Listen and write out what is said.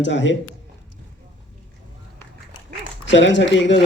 आहे. सरांसाठी एकदा.